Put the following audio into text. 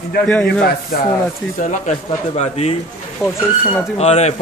اینجا دیگه بسته. سنتی. ان قسمت بعدی. پارچه سنتی. آره.